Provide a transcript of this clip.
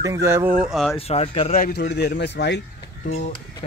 जो है वो स्टार्ट कर रहा है अभी थोड़ी देर में इस्माइल। तो।